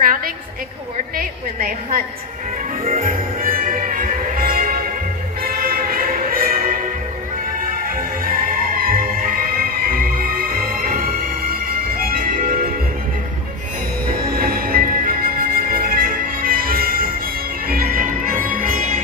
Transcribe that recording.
Surroundings and coordinate when they hunt.